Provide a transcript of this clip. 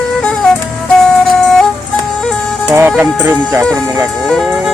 ซอกันตรึมจากพนมดงรักโอ้